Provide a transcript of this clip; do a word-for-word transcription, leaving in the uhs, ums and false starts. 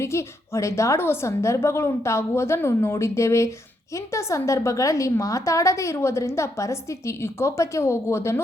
ಹೊಡೆದಾಡುವ ಸಂದರ್ಭಗಳುಂಟಾಗುವುದನ್ನು ನೋಡಿದ್ದೇವೆ. ಇಂಥ ಸಂದರ್ಭಗಳಲ್ಲಿ ಮಾತಾಡದೇ ಇರುವುದರಿಂದ ಪರಿಸ್ಥಿತಿ ವಿಕೋಪಕ್ಕೆ ಹೋಗುವುದನ್ನು.